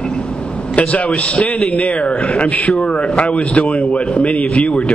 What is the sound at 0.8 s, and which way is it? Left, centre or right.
A man's voice, left.